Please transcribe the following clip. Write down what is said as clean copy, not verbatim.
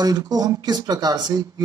और इनको हम किस प्रकार से।